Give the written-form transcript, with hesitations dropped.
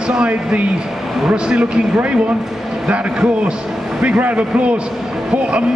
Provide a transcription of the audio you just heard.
Side, the rusty looking grey one. That, of course, big round of applause for.